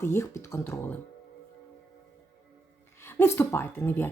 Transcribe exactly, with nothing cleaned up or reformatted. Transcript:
Їх під контролем. Не вступайте ні в які.